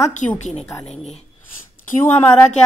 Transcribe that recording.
Q की निकालेंगे। Q हमारा क्या?